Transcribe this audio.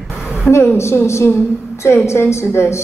练信心最真实的。